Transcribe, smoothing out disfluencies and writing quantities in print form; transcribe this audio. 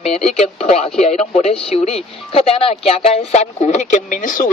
绵已经破起来，拢无咧修理。较等下行到山谷彼间民宿。